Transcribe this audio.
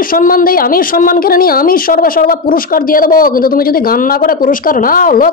সম্মান দিই, আমি সম্মান কেড়ে নিই, আমি সর্বসর্বা পুরস্কার দিয়ে দেবো, কিন্তু তুমি যদি গান না করে পুরস্কার নাও, লোক।